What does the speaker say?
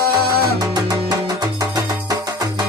(no speech)